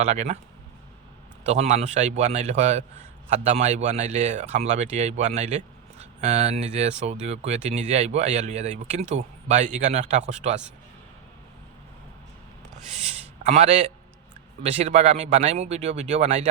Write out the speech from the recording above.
লাগে না। তখন মানুষ আইব, আনাইলে হয় খাদ্দামা আইব, আনাইলে খামলা বেটি আইব, আনাইলে নিজে সৌদি কুয়েতি নিজে আইব, আইয়া লইয়া যাইব। কিন্তু ভাই, এখানে একটা কষ্ট আছে। আমারে বেশিরভাগ আমি বানাইমু ভিডিও, ভিডিও বানাইলে।